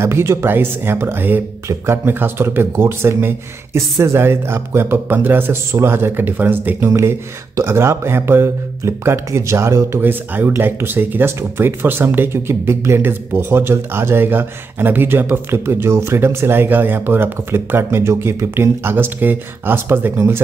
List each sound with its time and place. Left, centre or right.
0.0 s speech: right
6.9 s speech: right